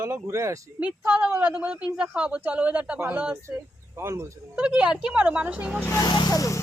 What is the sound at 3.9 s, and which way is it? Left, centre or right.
Speech, right.